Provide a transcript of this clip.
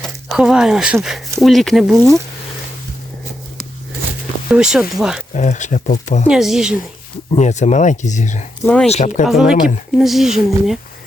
Ховаємо, щоб улік не було. І ось от два. Ех, шляпа впала. Ні, з'їжений. Ні, це маленький з'їжджений. Шляпка Маленький, а великий то нормально. Не з'їжений, ні?